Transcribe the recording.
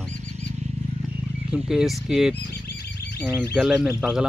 क्योंकि इसके गले में बगलम।